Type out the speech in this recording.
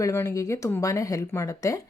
ಬೆಳವಣಿಗೆಗೆ ತುಂಬಾ ಹೆಲ್ಪ್ ಮಾಡುತ್ತೆ.